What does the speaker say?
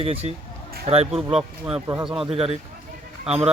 গেছি রায়পুর ব্লক প্রশাসন আধিকারিক। আমরা।